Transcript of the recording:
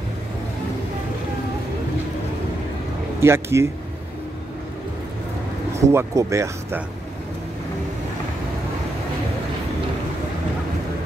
E aqui, Rua Coberta.